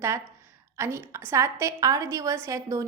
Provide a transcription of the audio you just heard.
आणि 7 ते 8 दिवस या दोन्ही.